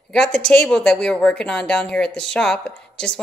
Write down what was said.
Got the table that we were working on down here at the shop. Just